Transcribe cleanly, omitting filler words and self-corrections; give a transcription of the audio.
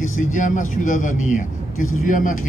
Que se llama ciudadanía, que se llama.